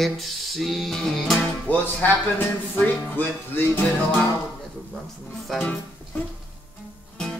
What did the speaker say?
To see what's happening frequently, but no, I would never run from a fight.